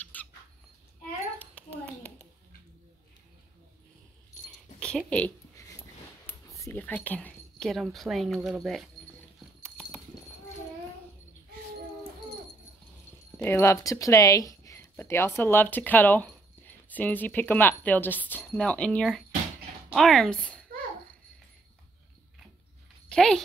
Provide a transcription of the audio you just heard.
Okay. Let's see if I can get them playing a little bit. They love to play, but they also love to cuddle. As soon as you pick them up, they'll just melt in your arms. Okay.